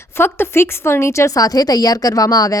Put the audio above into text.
ફક્ત fix furniture સાથે તૈયાર કરવામાં આવ્યા.